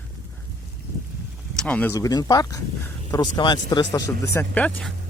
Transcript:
А внизу Грін Парк, Трускавець 365.